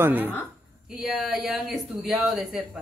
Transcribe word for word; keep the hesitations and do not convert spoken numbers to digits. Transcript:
Y ya, ya han estudiado de ser.